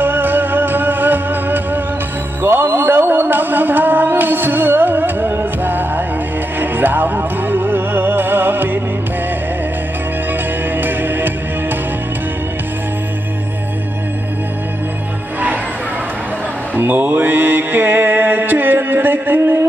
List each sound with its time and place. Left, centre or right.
0.0 s music: right
2.4 s mantra: right
6.6 s music: right
10.8 s music: right
16.7 s mantra: right